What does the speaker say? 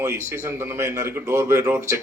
Season தகுந்த மாதிரி என்ன இருக்குது, door by door check.